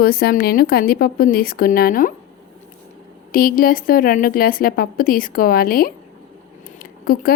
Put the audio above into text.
కోసం నేను కందిపప్పును తీసుకున్నాను. టీ గ్లాస్తో 2 గ్లాసుల పప్పు తీసుకోవాలి. కుక్కర్.